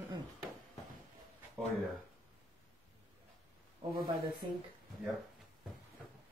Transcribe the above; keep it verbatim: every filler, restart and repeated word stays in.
Oh yeah. Over by the sink. Yep.